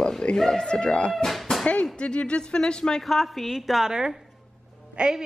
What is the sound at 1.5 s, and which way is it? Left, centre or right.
Music, centre.